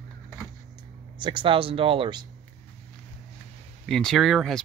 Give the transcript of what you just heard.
$6,000. The interior has